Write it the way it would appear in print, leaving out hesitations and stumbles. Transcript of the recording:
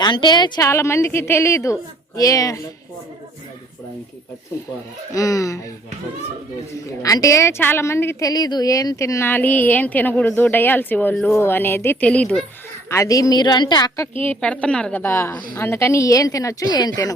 అంటే చాలా మందికి తెలీదు ఏ అంటే చాలా మందికి తెలీదు ఏం తినాలి ఏం తినకూడదు డయాలసిస్ వాళ్ళు అనేది తెలీదు. అది మీరు అంటే అక్కకి పెడుతున్నారు కదా, అందుకని ఏం తినొచ్చు ఏం తిన.